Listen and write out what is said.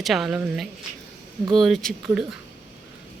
చాలా ఉన్నాయి. గోరు చిక్కుడు.